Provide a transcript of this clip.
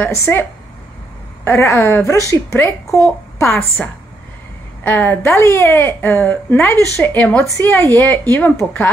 Se vrši preko pasa. Da li je najviše emocija je Ivan pokazao.